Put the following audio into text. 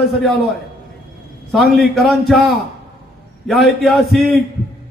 आलो आहे. सांगलीकरांच्या या ऐतिहासिक.